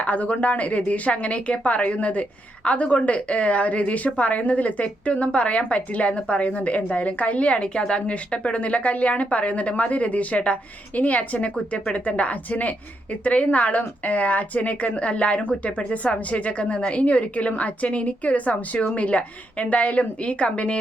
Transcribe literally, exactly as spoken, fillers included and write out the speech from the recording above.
അതുകൊണ്ടാണ് രതീഷ് അങ്ങനെയൊക്കെ പറയുന്നത്. അതുകൊണ്ട് രതീഷ് പറയുന്നതിൽ തെറ്റൊന്നും പറയാൻ പറ്റില്ല എന്ന് പറയുന്നുണ്ട്. എന്തായാലും കല്യാണിക്ക് അത് അങ്ങ് ഇഷ്ടപ്പെടുന്നില്ല. കല്യാണി പറയുന്നുണ്ട്, മതി രതീഷ് ഏട്ടാ, ഇനി അച്ഛനെ കുറ്റപ്പെടുത്തണ്ട. അച്ഛനെ ഇത്രയും നാളും അച്ഛനെയൊക്കെ എല്ലാവരും കുറ്റപ്പെടുത്തി സംശയിച്ചൊക്കെ നിന്ന് ഇനി ഒരിക്കലും അച്ഛന് എനിക്കൊരു സംശയവുമില്ല. എന്തായാലും ഈ കമ്പനി.